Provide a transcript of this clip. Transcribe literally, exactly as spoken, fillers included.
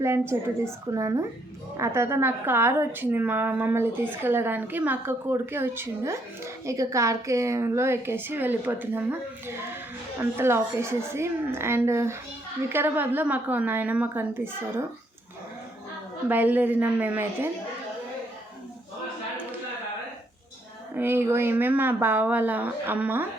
Plant చెట్టు తీసుకున్నాను. ఆ తర్వాత నాకు కారు వచ్చింది మా మమ్మల్ని తీసుకెళ్ళడానికి. మా అక్క కొడుకే వచ్చిండు. ఇక కార్కేలో ఎక్కేసి వెళ్ళిపోతున్నాము. అంత లాక్ వేసేసి. అండ్ వికారాబాద్లో మాకు నాయనమ్మ కనిపిస్తారు. బయలుదేరినాం మేమైతే. ఇగో ఈమె మా బావ వాళ్ళ అమ్మ.